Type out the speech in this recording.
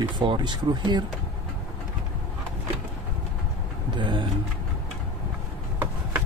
Four screw here. Then.